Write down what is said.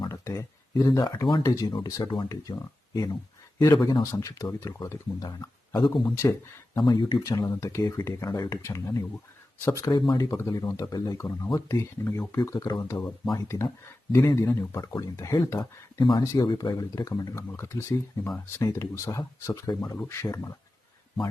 ಮಾಡುತ್ತೆ, ಇದರಿಂದ ಅಡ್ವಾಂಟೇಜ್ ಏನು, ಡಿಸ್ಅಡ್ವಾಂಟೇಜ್ ಏನು, ಇದರ ಬಗ್ಗೆ ನಾವು ಸಂಕ್ಷಿಪ್ತವಾಗಿ ತಿಳ್ಕೊಳ್ಳೋದಕ್ಕೆ ಮುಂದಾಗೋಣ. ಅದಕ್ಕೂ ಮುಂಚೆ ನಮ್ಮ ಯೂಟ್ಯೂಬ್ ಚಾನಲ್ ಆದಂಥ KFET Kannada YouTube ಚಾನಲ್ನ ನೀವು ಸಬ್ಸ್ಕ್ರೈಬ್ ಮಾಡಿ, ಪಕ್ಕದಲ್ಲಿರುವಂಥ ಬೆಲ್ ಐಕಾನನ್ನು ಒತ್ತಿ ನಿಮಗೆ ಉಪಯುಕ್ತಕರವಂಥ ಮಾಹಿತಿನ ದಿನೇ ದಿನ ನೀವು ಪಡ್ಕೊಳ್ಳಿ ಅಂತ ಹೇಳ್ತಾ, ನಿಮ್ಮ ಅನಿಸಿಕೆ ಅಭಿಪ್ರಾಯಗಳಿದ್ದರೆ ಕಮೆಂಟ್ಗಳ ಮೂಲಕ ತಿಳಿಸಿ, ನಿಮ್ಮ ಸ್ನೇಹಿತರಿಗೂ ಸಹ ಸಬ್ಸ್ಕ್ರೈಬ್ ಮಾಡಲು ಶೇರ್ ಮಾಡಿ.